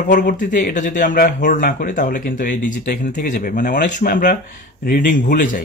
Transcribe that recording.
পরবর্তীতে এটা যদি আমরা হোল্ড না করি তাহলে কিন্তু এই ডিজিটটা এখানে থেকে যাবে। মানে অনেক সময় আমরা রিডিং ভুলে যাই।